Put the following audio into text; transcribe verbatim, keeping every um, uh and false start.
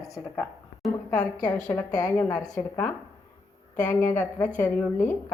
അരച്ചെടുക്കാം. നമുക്ക് കറിക്ക് ആവശ്യമുള്ള തേങ്ങ ഒന്ന് അരച്ചെടുക്കാം. തേങ്ങേന്റെ അത്ര ചെറിയുള്ളി.